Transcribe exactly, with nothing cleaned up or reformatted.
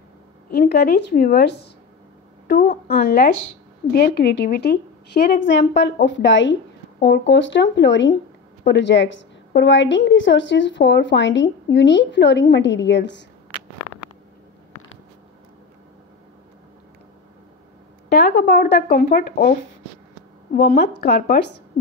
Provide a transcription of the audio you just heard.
Encourage viewers to unleash their creativity. Share example of dye or custom flooring projects, providing resources for finding unique flooring materials. Talk about the comfort of warmth carpets.